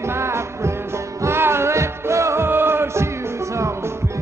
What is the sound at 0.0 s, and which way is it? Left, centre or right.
Music, right.